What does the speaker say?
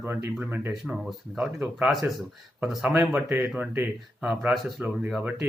Implementation వస్తుంది. కాబట్టి ఇది ఒక ప్రాసెస్, కొంత సమయం పట్టేటువంటి ప్రాసెస్లో ఉంది కాబట్టి.